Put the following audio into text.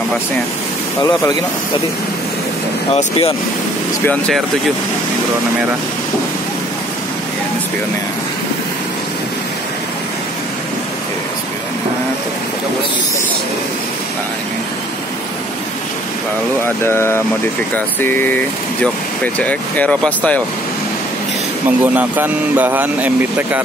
Kampasnya. Lalu apalagi no tadi? Oh, spion. Spion CR7 ini berwarna merah. Ya, ini spionnya. Oke, spionnya tuh fokus. Nah, ini. Lalu ada modifikasi jok PCX Eropa Style menggunakan bahan MBTech.